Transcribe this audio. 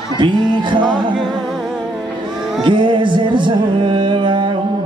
बिखा गेजेरजों।